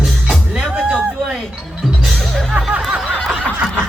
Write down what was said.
แล้วก็จบด้วย